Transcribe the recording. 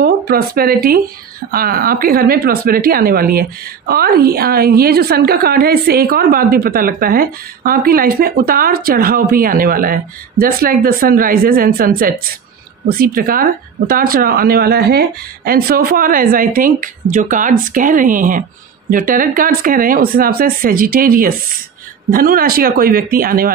Prosperity, आपके घर में प्रॉस्पेरिटी आने वाली है। और ये जो सन का कार्ड है, इससे एक और बात भी पता लगता है, आपकी लाइफ में उतार चढ़ाव भी आने वाला है। Just like the sun rises and sunsets, उसी प्रकार उतार चढ़ाव आने वाला है। And so far as I think, जो कार्ड्स कह रहे हैं, जो टेरेट कार्ड्स कह रहे हैं, उस हिसाब से सेजिटेरियस धनु राशि का कोई व्यक्ति आने वाला।